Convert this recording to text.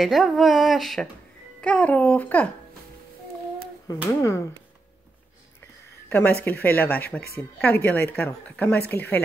La vache. Коровка. Comment est-ce qu'il fait la vache, Максим? Как делает коровка? Comment est-ce qu'il fait?